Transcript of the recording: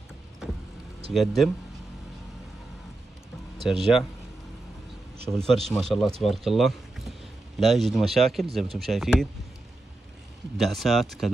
تقدم ترجع. شوف الفرش ما شاء الله تبارك الله، لا يوجد مشاكل زي ما أنتم شايفين. دعسات.